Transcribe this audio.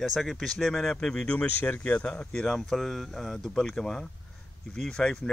जैसा कि पिछले मैंने अपने वीडियो में शेयर किया था कि रामफल दुब्बल के वहाँ V5 net.